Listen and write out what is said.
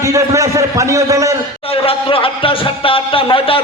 TWS এর পানীয় জলের রাত্র 8টা, 7টা, 8টা, 9টা।